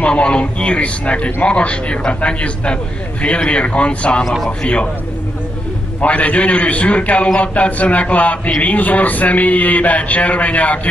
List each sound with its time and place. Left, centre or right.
0.0 s a man's voice: left
4.2 s a man's voice: centre
4.5 s a man's voice: left
5.9 s a man's voice: left
8.5 s a sound: left